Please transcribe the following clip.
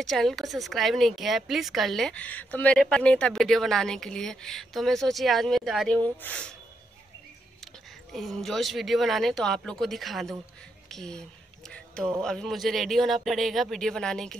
Channel को subscribe नहीं किया है प्लीज़ कर ले। तो मेरे पास नहीं था वीडियो बनाने के लिए, तो मैं सोची आज मैं जा रही हूँ जोश वीडियो बनाने, तो आप लोग को दिखा दूँ कि। तो अभी मुझे रेडी होना पड़ेगा वीडियो बनाने के लिए।